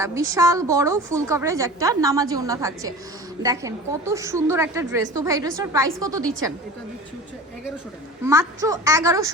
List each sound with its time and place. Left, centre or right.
0.0 s a woman's voice: centre
8.2 s a woman's voice: centre